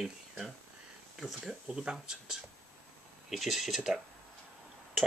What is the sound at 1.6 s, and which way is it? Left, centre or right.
Speech, centre.